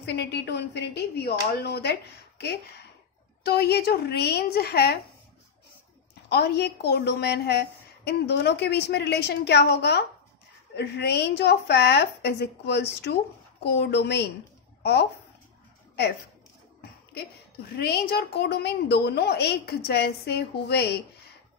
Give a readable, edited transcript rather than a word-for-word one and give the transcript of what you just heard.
Infinity to infinity, we all know that, okay. तो ये जो रेंज है और ये कोडोमेन है, इन दोनों के बीच में रिलेशन क्या होगा? Range of f is equals to codomain of f, okay. तो रेंज और कोडोमेन दोनों एक जैसे हुए।